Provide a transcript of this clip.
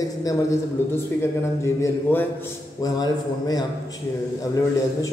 देख सकते हैं हमारे जैसे ब्लूटूथ स्पीकर का नाम JBL गो है, वो हमारे फ़ोन में यहाँ अवेलेबल डिवाइस में।